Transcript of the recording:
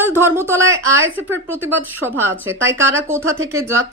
ধর্মতলায় আইএসএফ এর প্রতিবাদ সভা আছে, তাই কারা কোথা থেকে যাচ্ছে।